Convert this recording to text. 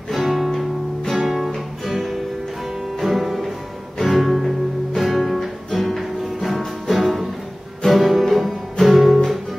(no speech)